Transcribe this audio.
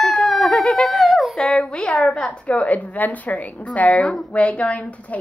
So we are about to go adventuring. So we're going to take